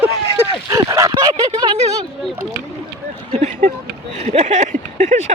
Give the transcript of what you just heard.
পানি।